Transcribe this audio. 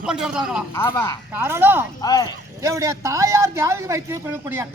கொண்டு வந்தார்களாம். ஆமா. காரணம் என்னுடைய தாயார் தேவகி வைத்திருக்கக்கூடிய.